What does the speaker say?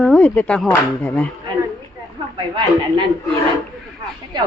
ย เป็นตาฮ้อนแท้แหม อันเข้าไปบ้านอันนั้นปีนั้นเขาเจ้า